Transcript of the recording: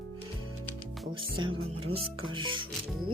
Усе вам розкажу.